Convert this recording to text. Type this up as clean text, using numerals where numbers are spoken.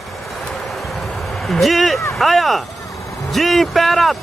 Aí, ó, de Imperatriz.